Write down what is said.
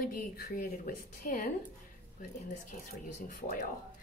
Be created with tin, but in this case we're using foil.